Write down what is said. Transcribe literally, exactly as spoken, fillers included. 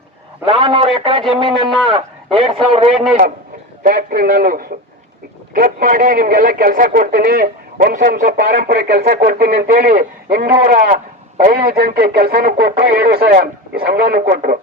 ನಾನೂರು ಎಕರೆ ಜಮೀನನ್ನ ಎರಡ್ ಸಾವಿರದ ಎರಡನೇ ಫ್ಯಾಕ್ಟ್ರಿ ನಾನು ಕ್ಲಬ್ ಮಾಡಿ ನಿಮ್ಗೆಲ್ಲ ಕೆಲಸ ಕೊಡ್ತೀನಿ, ವಂಶ ವಂಶ ಪಾರಂಪರ್ಯ ಕೆಲಸ ಕೊಡ್ತೀನಿ ಅಂತೇಳಿ ಇನ್ನೂರ ಐದು ಜನಕ್ಕೆ ಕೆಲಸನೂ ಕೊಟ್ರು, ಎರಡು ವರ್ಷ ಸಂಬಳನೂ ಕೊಟ್ರು.